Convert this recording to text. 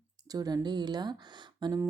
చూడండి, ఇలా మనము.